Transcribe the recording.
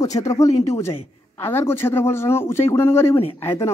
क्षेत्रफल इन्टु उचाइ, आधारको क्षेत्रफलसँग उचाइ गुणन गर्यो भने आयतन।